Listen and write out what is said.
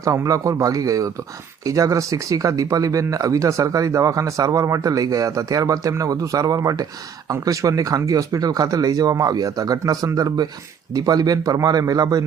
હુમલાખોર ભાગી ગયો હતો. ઇજાગ્રસ્ત શિક્ષિકા દીપાલીબેનને અવિધા સરકારી દવાખાને સારવાર માટે લઈ ગયા હતા. ત્યારબાદ તેમને વધુ સારવાર માટે અંકલેશ્વરની ખાનગી હોસ્પિટલ ખાતે લઈ જવામાં આવ્યા હતા. ઘટના સંદર્ભે દીપાલીબેન પરમારે મેલાભાઈ.